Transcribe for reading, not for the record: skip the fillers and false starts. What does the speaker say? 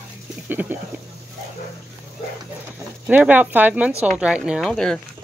They're about 5 months old right now. They're